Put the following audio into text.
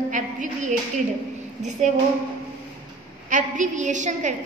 Abbreviated, जिसे वो abbreviation करते।